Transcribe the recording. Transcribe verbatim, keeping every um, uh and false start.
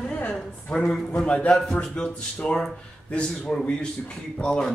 It is. When we, when my dad first built the store, this is where we used to keep all our